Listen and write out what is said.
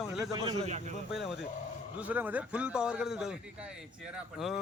लय जबरदस्त लागली. पण पहिल्यामध्ये, दुसऱ्यामध्ये फुल पॉवर करतील. क्वालिटी काय आहे? चेहरा. हो.